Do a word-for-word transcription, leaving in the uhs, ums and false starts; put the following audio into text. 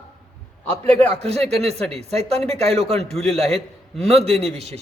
आपल्याकडे आकर्षण करण्यासाठी सैतान बी काही लोकांना ठेवलेलं आहेत न देणे विशेष.